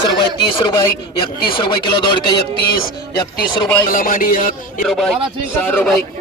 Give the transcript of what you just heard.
रुपये, 30 रुपये, 31 रुपये किलो दोडका, 31, 31 रुपये मांडी, 1 रुपये, 60 रुपये.